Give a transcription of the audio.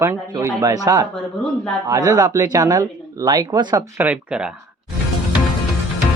24/7. भरभरून लाभ घ्यावा. आजच आपले चॅनल लाईक व सबस्क्राईब करा.